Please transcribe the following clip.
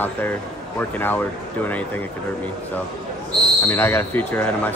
Out there working out or doing anything that could hurt me. So, I mean, I got a future ahead of myself.